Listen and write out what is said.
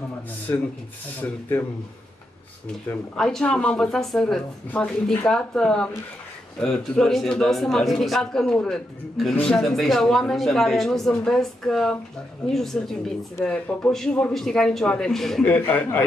Suntem. Aici am învățat să râd. M-a criticat Florin Tudose, m-a criticat că nu râd. Că nu Și a zis că oamenii care nu zâmbesc nici nu sunt iubiți de popor și nu vor câștiga nicio alegere.